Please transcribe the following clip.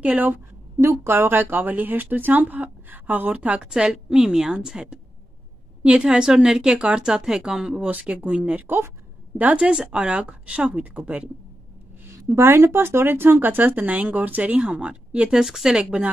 Ներկելով դուք կարող եք ավելի հեշտությամբ հաղորդակցել միմյանց հետ։ Եթե այսօր ներկեք արծաթե կամ ոսկեգույն ներկով, դա ձեզ արագ շահույթ կբերի։ Բարենպաստ օր է ցանկացած տնային գործերի համար։ Եթե սկսել եք։